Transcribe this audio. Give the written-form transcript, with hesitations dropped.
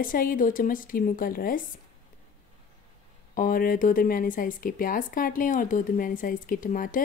चाहिए 2 चम्मच लीमू का रस और 2 दरमियाने साइज़ के प्याज काट लें और 2 दरमियाने साइज़ के टमाटर।